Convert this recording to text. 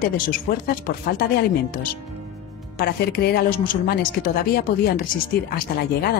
De sus fuerzas por falta de alimentos. Para hacer creer a los musulmanes que todavía podían resistir hasta la llegada